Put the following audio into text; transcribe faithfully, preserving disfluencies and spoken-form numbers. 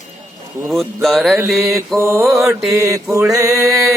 उद्धरली कोटी कुळे.